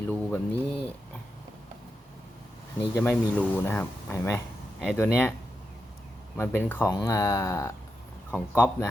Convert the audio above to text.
รูแบบนี้ อันนี้จะไม่มีรูนะครับ เห็นไหมไอตัวเนี้ย มันเป็นของก๊อปนะ